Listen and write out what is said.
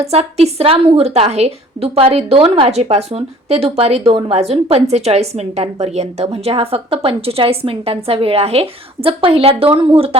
तिसरा मुहूर्त आहे दुपारी 2 वाजेपासून ते दुपारी 2 वाजून 45 मिनिटांपर्यंत, म्हणजे हा फक्त 45 मिनिटांचा वेळ आहे. जर पहिल्या दोन मुहूर्त.